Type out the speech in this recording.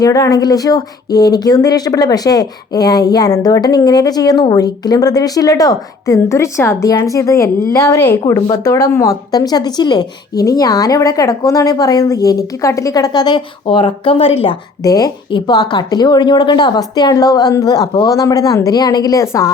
ാണെങ്കിൽ show എനിക്കൊന്നും തീരെ ഇഷ്ടപ്പെടില്ല. പക്ഷേ ഈ അനന്തേട്ടൻ ഇങ്ങനെയൊക്കെ ചെയ്യുമെന്ന് ഒരിക്കലും പ്രതീക്ഷയില്ല കേട്ടോ. ഇതെന്തൊരു ചതിയാണ് ചെയ്തത്. എല്ലാവരെയും കുടുംബത്തോടെ മൊത്തം ചതിച്ചില്ലേ. ഇനി ഞാനെവിടെ കിടക്കുമെന്നാണ് പറയുന്നത്. എനിക്ക് കട്ടിലിൽ കിടക്കാതെ ഉറക്കം വരില്ല. ദേ ഇപ്പോൾ ആ കട്ടിൽ ഒഴിഞ്ഞു കൊടുക്കേണ്ട അവസ്ഥയാണല്ലോ വന്നത്. അപ്പോൾ നമ്മുടെ നന്ദിനിയാണെങ്കിൽ.